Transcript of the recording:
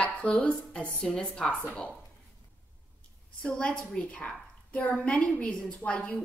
Closed as soon as possible. So let's recap. There are many reasons why you